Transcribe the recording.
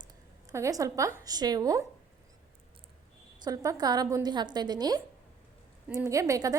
ಹಾಗೆ ಸ್ವಲ್ಪ ಶೇವು, ಸ್ವಲ್ಪ ಖಾರ ಬೂಂದಿ ಹಾಕ್ತಾಯಿದ್ದೀನಿ. ನಿಮಗೆ ಬೇಕಾದ.